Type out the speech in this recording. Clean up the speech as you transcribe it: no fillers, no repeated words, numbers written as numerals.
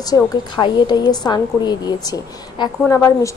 ওকে খাইয়ে টাইয়ে স্নান করিয়ে দিয়েছি। এখন আবার মিষ্টি।